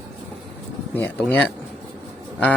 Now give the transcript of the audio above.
เนี่ยตรงเนี้ย